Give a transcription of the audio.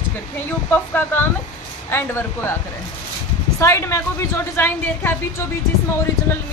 करके यो पफ का काम हैंड वर्क होया करे। साइड में को भी जो डिजाइन दे रखा है बीचों बीच इसमें ओरिजिनल।